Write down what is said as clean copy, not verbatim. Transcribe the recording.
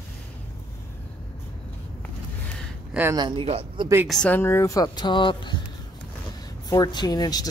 And then you got the big sunroof up top, 14-inch